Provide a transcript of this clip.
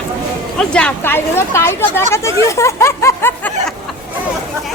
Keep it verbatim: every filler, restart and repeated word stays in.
যা, টাই টাইটা দেখাতে গিয়ে।